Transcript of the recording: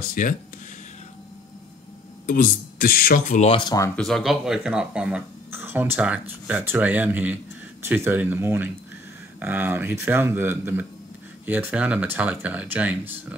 Yet. It was the shock of a lifetime because I got woken up by my contact about 2 a.m. here, 2:30 in the morning. He'd found he had found a Metallica, James.